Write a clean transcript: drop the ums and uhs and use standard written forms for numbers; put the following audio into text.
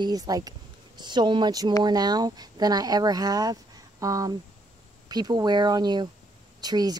Like so much more now than I ever have. People wear on you. Trees.